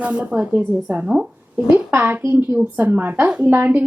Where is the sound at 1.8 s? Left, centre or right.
Right.